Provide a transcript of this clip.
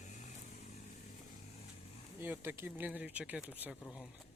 І от такі, блін, рівчаки тут все кругом.